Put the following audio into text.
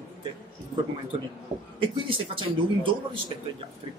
Tutte in quel momento lì. E quindi stai facendo un dono rispetto agli altri.